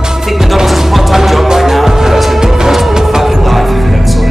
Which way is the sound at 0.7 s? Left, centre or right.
Centre.